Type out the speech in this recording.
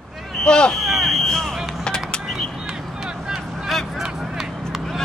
Oh.